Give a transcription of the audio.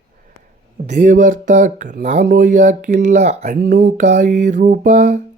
ದೇವರ್ತಕ್ ನಾನು ಯಾಕಿಲ್ಲ ಹಣ್ಣು ಕಾಯಿ ರೂಪ.